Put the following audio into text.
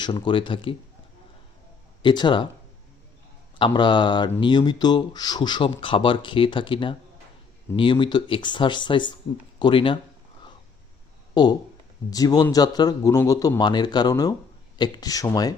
করে থাকি। এছাড়া আমরা নিয়মিত সুষম খাবার খেয়ে থাকি না, নিয়মিত এক্সারসাইজ করি না ও জীবনযাত্রার গুণগত মানের কারণেও একটি সময়ে।